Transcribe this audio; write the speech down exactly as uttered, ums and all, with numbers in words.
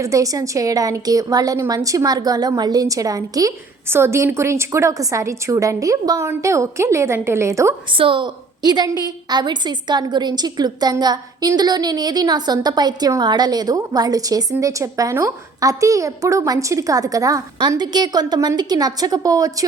నిర్దేశం చేయడానికి, వాళ్ళని మంచి మార్గంలో మళ్ళించడానికి. సో దీని గురించి కూడా ఒకసారి చూడండి, బాగుంటే ఓకే, లేదంటే లేదు. సో ఇదండి అబిడ్స్ ఇస్కాన్ గురించి క్లుప్తంగా. ఇందులో నేను ఏది నా సొంత పైత్యం వాడలేదు, వాళ్ళు చేసిందే చెప్పాను. అతి ఎప్పుడూ మంచిది కాదు కదా, అందుకే కొంతమందికి నచ్చకపోవచ్చు.